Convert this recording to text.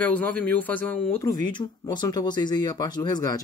Os 9 mil, vou fazer um outro vídeo mostrando pra vocês aí a parte do resgate.